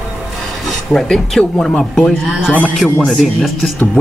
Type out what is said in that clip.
Right, they killed one of my boys, so I'ma kill one of them. That's just the way.